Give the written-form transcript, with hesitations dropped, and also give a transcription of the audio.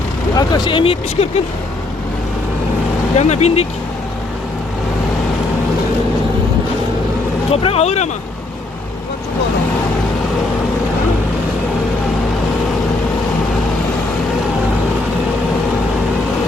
Arkadaşlar M7040'ın yanına bindik. Toprak ağır ama. Toprak çok ağır.